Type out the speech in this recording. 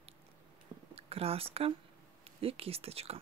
Краска и кисточка.